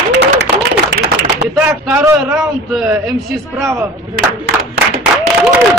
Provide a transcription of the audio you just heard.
Итак, второй раунд, МС справа.